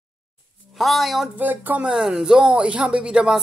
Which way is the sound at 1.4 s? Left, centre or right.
Right.